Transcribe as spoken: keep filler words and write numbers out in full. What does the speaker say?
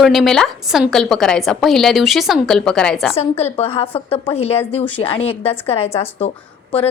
पौर्णिमेला संकल्प करायचा, पहिल्या दिवशी संकल्प करायचा. संकल्प हा फक्त पहिल्याच दिवशी आणि एकदाच करायचा असतो. परत.